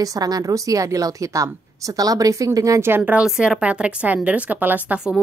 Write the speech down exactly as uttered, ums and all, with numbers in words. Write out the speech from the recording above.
Serangan Rusia di Laut Hitam. Setelah briefing dengan Jenderal Sir Patrick Sanders, Kepala Staf Umum.